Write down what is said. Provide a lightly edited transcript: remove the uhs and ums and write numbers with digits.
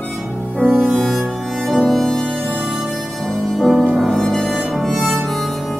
(no speech)